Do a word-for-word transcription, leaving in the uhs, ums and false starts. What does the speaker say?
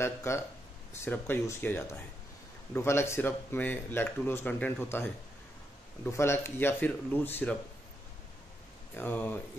का सिरप का यूज़ किया जाता है। डुफालैक सिरप में लैक्टुलोज कंटेंट होता है। डुफालैक या फिर लूज सिरप।